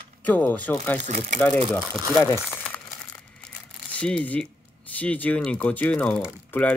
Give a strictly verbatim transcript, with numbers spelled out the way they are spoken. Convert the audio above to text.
今日紹介するプラレールはこちらです。シーじゅうにごじゅうのプラレ